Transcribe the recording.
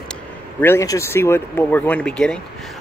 Really interested to see what we're going to be getting.